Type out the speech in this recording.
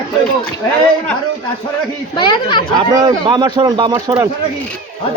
আপনার বামার সরান, বামার সরান।